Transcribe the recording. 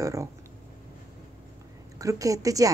그렇게 뜨지.